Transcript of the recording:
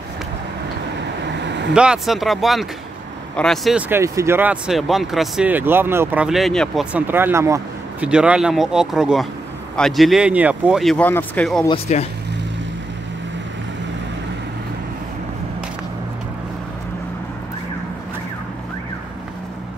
Да, Центробанк Российской Федерации, Банк России, Главное управление по Центральному федеральному округу, отделение по Ивановской области.